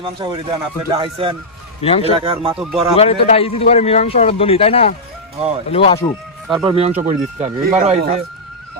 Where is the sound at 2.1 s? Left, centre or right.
Centre.